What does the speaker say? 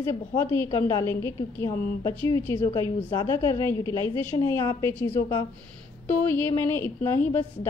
बहुत ही कम डालेंगे क्योंकि हम बची हुई चीज़ों का यूज़ ज़्यादा कर रहे हैं, यूटिलाइजेशन है यहाँ पे चीज़ों का। तो ये मैंने इतना ही बस।